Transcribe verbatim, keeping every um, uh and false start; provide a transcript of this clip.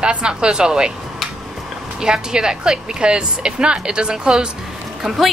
That's not closed all the way. You have to hear that click because if not, it doesn't close completely.